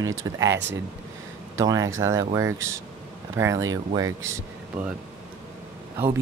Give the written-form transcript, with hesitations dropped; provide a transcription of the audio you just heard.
Units with acid. Don't ask how that works. Apparently it works, but I hope you